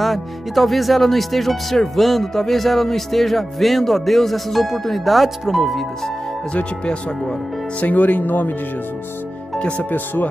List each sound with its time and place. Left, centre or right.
0.0 s speech: centre
6.5 s speech: left
7.8 s speech: left
9.8 s speech: left